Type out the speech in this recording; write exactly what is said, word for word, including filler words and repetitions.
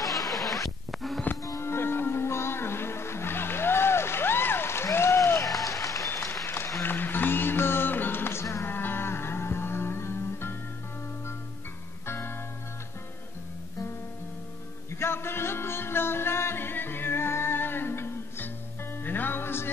You got the look of love light in your eyes, and I was.